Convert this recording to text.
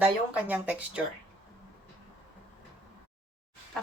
Yung kanyang texture.